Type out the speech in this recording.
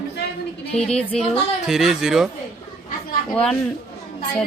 30 30 1।